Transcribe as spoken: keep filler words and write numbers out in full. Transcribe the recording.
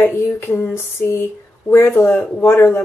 You can see where the water level.